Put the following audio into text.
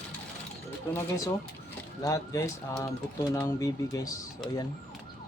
So ito na guys oh. Lahat guys, buto ng bibi guys. So ayan.